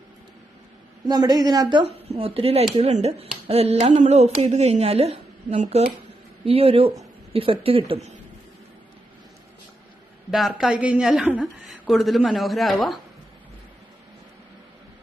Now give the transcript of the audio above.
നമ്മുടെ ഇതിനകത്ത് ഒത്തിരി ലൈറ്റുകളുണ്ട്. അതെല്ലാം നമ്മൾ ഓഫ് ചെയ്ത് കഴിഞ്ഞാൽ നമുക്ക് ഈ ഒരു ഇഫക്റ്റ് കിട്ടും. ഡാർക്കായി കഴിഞ്ഞാലാണ് കൂടുതൽ മനോഹരമാവുക.